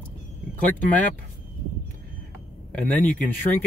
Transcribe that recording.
Click the map, and then you can shrink